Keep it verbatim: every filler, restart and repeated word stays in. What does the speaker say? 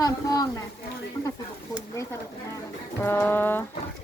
อนฟองนะมันก็สิบคุณได้สรุปนะ เออ